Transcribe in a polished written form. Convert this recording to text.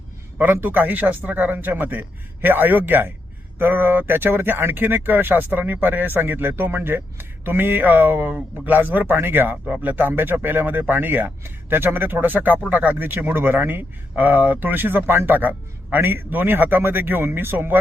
परंतु काही शास्त्रकारांच्या मते हे अयोग्य आहे. तर त्याच्यावरती आणखीन एक शास्त्रांनी पर्याय सांगितले, तो म्हणजे तुम्ही ग्लासभर पाणी घ्या, तो आपल्या तांब्याच्या पेल्यामध्ये पाणी घ्या, त्याच्यामध्ये थोडंसं कापूर टाका, अगदी चिमूटभर, आणि तुळशीचं पान टाका आणि दोन्ही हातामध्ये घेऊन मी सोमवार.